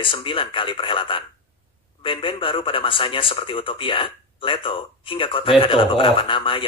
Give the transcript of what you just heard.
9 kali perhelatan. Band-band baru pada masanya seperti Utopia, Leto, hingga Kotak adalah beberapa nama yang